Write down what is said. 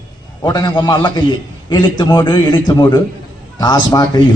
உடனே உங்க அம்மா அல்ல கையை இழுத்து மூடு, இழுத்து மூடு, டாஸ்மாக.